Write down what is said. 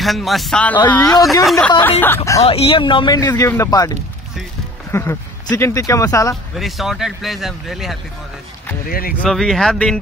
Masala. Oh, you're giving the party, or EM Nomendi is giving the party? Chicken tikka masala. Very sorted place. I'm really happy for this. Really good. So we have the